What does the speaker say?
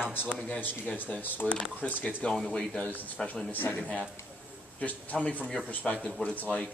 So let me ask you guys this. When Chris gets going the way he does, especially in the second half, just tell me from your perspective what it's like.